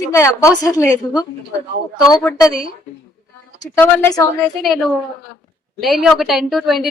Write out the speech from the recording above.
ఇంకా చెప్పవసరం లేదు, తోపు ఉంటది. చుట్టమల్లే సాంగ్ అయితే నేను డైలీ ఒక 10 to 20.